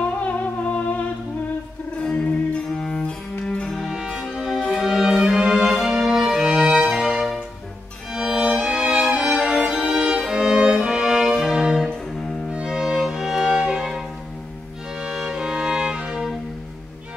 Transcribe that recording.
With grief.